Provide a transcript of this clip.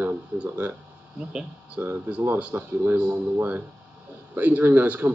Things like that. Okay. So there's a lot of stuff you learn along the way. But entering those